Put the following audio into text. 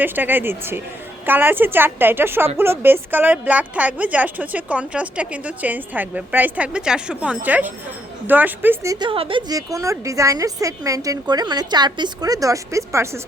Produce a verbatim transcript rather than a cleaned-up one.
টাকায় দিচ্ছি। কালার আছে চারটা, এটা সবগুলো base colour black থাকবে, জাস্ট হচ্ছে কন্ট্রাস্টটা কিন্তু চেঞ্জ থাকবে। প্রাইস থাকবে চারশো পঞ্চাশ। দশ পিস নিতে হবে, যে কোনো ডিজাইনের সেট মেনটেন করে, মানে চার পিস করে দশ পিস পারচেস।